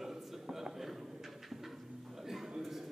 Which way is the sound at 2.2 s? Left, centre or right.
Centre.